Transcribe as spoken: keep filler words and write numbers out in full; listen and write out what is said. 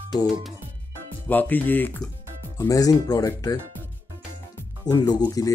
तो वाकई ये एक अमेजिंग प्रोडक्ट है उन लोगों के लिए।